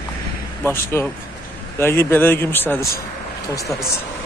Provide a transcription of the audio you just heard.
Başka yok. Belki bir yere girmişlerdir. Tost.